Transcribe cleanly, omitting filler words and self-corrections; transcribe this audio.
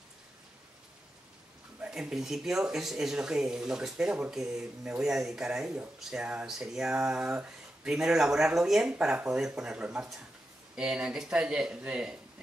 En principio es lo que espero, porque me voy a dedicar a ello. O sea, sería primero elaborarlo bien para poder ponerlo en marcha. En aquesta.